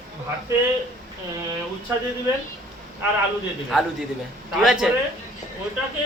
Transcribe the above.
ভাতে উচ্ছা দিয়ে দিবেন আর আলু দিয়ে দিবেন। আলু দিয়ে দেবেন, ঠিক আছে। তারপরে ওইটাকে।